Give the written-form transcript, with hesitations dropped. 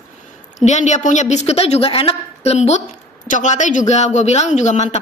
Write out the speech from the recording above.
Dan dia punya biskuitnya juga enak, lembut, coklatnya juga gue bilang juga mantap.